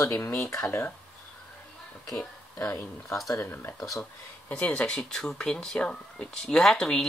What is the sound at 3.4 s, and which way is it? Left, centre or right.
Speech, left.